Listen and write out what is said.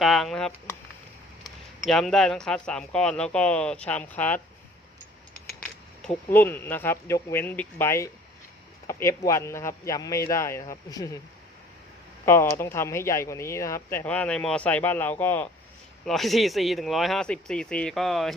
ลางนะครับ ย้ำได้ทั้งคลัตช์3ก้อน แล้วก็ชามคลัตช์ ทุกรุ่นนะครับ ยกเว้นบิ๊กไบค์ กับ F1 นะครับ ย้ำไม่ได้นะครับ ก็ต้องทำให้ใหญ่กว่านี้นะครับ แต่ว่าในมอไซค์บ้านเราก็100 ซีซีถึง150 ซีซีก็